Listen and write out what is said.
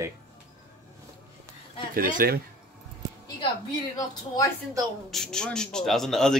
Could you see me? He got beaten up twice in the run. That was in the other.